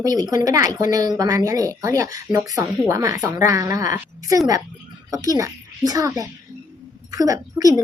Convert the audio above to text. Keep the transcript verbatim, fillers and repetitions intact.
พออยู่อีกคนนึงก็ด่าอีกคนนึงประมาณนี้เลยเขาเรียกนกสองหัวหมาสองรางนะคะ ซึ่งแบบก็กินอ่ะไม่ชอบเลย คือแบบก็กินเป็น